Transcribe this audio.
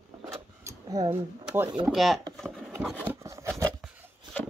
What you'll get